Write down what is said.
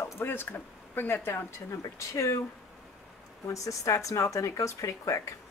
We're just going to bring that down to number 2. Once this starts melting, it goes pretty quick.